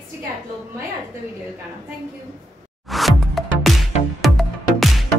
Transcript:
Next കാറ്റലോഗുമായി അടുത്ത വീഡിയോയിൽ കാണാം. Thank you.